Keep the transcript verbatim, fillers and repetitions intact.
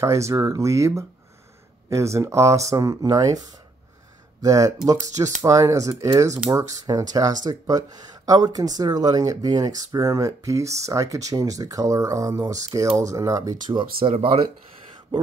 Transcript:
Kaiserliebe is an awesome knife that looks just fine as it is, works fantastic, but I would consider letting it be an experiment piece. I could change the color on those scales and not be too upset about it. But